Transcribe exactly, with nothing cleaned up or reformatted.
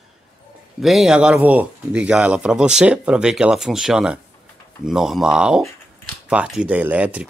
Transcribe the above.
Bem, agora eu vou ligar ela para você, para ver que ela funciona normal, partida elétrica.